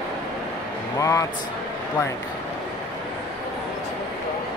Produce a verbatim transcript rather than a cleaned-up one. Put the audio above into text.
Mont Blanc.